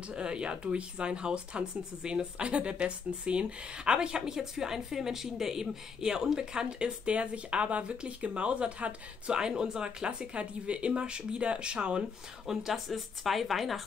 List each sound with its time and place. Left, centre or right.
0.1 s speech: right
7.1 s speech: right
9.4 s speech: centre
12.4 s speech: centre